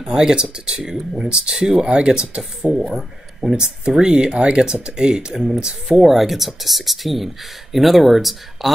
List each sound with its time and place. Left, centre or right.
0.0 s speech: centre
2.9 s speech: centre